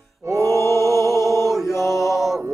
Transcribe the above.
O ya.